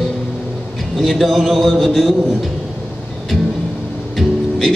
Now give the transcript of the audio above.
When you don't know what we're doing. Maybe.